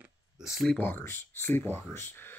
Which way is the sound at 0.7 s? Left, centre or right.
Left.